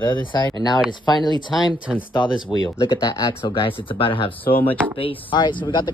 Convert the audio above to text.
The other side. And now it is finally time to install this wheel. Look at that axle, guys. It's about to have so much space. All right, so we got the